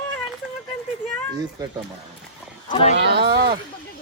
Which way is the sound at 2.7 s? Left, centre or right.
Centre.